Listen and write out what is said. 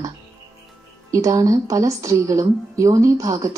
ഇതാണ് പല സ്ത്രീകളും യോനി ഭാഗത്ത്.